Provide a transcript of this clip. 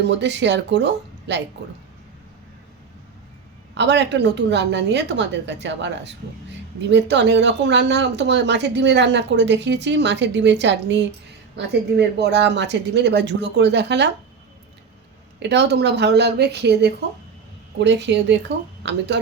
মধ্যে শেয়ার করো, লাইক করো। আবার একটা নতুন রান্না নিয়ে তোমাদের কাছে আবার আসবো। ডিমের তো অনেক রকম রান্না, তোমার মাছের ডিমের রান্না করে দেখিয়েছি, মাছের ডিমের চাটনি, মাছের ডিমের বড়া, মাছের ডিমের এবার ঝুড়ো করে দেখালাম। এটাও তোমরা ভালো লাগবে, খেয়ে দেখো, করে খেয়ে দেখো। আমি তো আর